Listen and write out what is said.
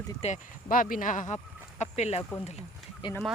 ಇತ್ತೆ ಬಾಬಿನ ಅಪ್ಪೆಲ್ಲ ಪೋಂದುಲ್ಲ ಎನ್ನ.